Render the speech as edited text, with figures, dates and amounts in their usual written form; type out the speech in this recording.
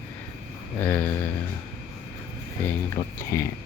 เพลงรถแห่